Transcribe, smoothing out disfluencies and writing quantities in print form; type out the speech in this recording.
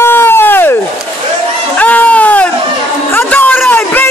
1. Ga door,